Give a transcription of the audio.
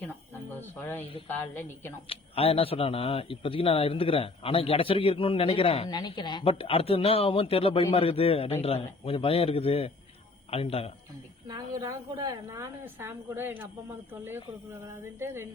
நிற்கணும். நம்ம இது காலில் நிற்கணும். ஆயா என்ன சொல்றாங்கன்னா, இப்போதைக்கு நான் இருந்துக்கிறேன், ஆனா கடைசி வரைக்கும் இருக்கணும்னு நினைக்கிறேன். நினைக்கிறேன். பட் அடுத்து என்ன ஆகுமோன்னு தெரியல, பயமா இருக்குது அப்படின்றாங்க. கொஞ்சம் பயம் இருக்குது அப்படின்றாங்க. அப்படி. நான் கூட, நானும் சாம் கூட எங்க அப்பா அம்மாவுக்கு தொல்லையே கொடுக்கக்கூடாதுன்ட்டு.